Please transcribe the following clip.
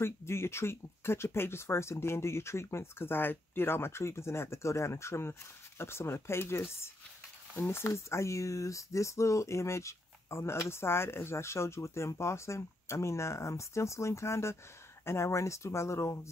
Do your treat, cut your pages first and then do your treatments, because I did all my treatments and I had to go down and trim up some of the pages. And this is, I use this little image on the other side as I showed you with the embossing. I mean, stenciling kinda. And I run this through my little